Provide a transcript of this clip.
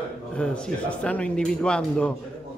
Sì, si stanno individuando.